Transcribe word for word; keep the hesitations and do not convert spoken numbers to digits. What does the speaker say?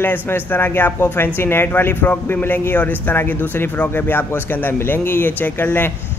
इसमें इस तरह की आपको फैंसी नेट वाली फ्रॉक भी मिलेंगी और इस तरह की दूसरी फ्रॉकें भी आपको इसके अंदर मिलेंगी। ये चेक कर लें।